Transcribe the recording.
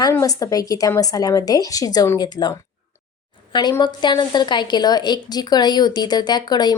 मस्तपैकी त्या मसाल्यामध्ये शिजवून घेतलं. आणि मग त्यानंतर काय केलं, एक जी कढई होती तर त्या कढई.